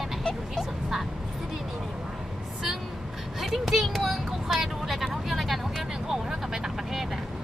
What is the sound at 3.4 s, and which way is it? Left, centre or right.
Speech, centre.